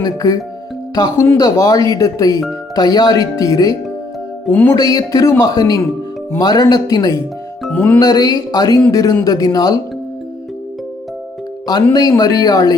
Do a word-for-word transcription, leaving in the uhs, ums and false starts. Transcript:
தகுந்த வாழிடத்தை தயாரித்தீரே. உம்முடைய திருமகனின் மரணத்தினை முன்னரே அறிந்திருந்ததினால் அன்னை மரியாளை.